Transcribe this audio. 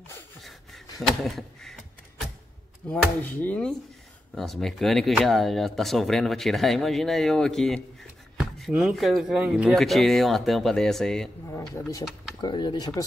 Imagine. Nossa, o mecânico já tá sofrendo pra tirar. Imagina eu aqui. Nunca tirei uma tampa dessa aí. Não, já deixa a pessoa.